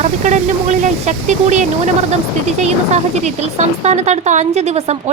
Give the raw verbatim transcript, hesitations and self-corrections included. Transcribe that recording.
അറബിക്കടലിന് മുകളിലായി ശക്തി കൂടിയ ന്യൂനമർദ്ദം സ്ഥിതി ചെയ്യുന്ന സാഹചര്യത്തിൽ സംസ്ഥാനത്ത് അടുത്ത അഞ്ച് ദിവസം.